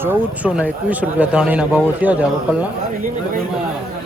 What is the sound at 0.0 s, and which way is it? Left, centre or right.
Speech, centre.